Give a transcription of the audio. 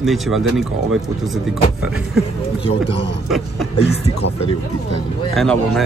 Neće valjda niko ovaj put uzeti kofer. Jo da, a isti kofer je u pitanju. Ena Luna.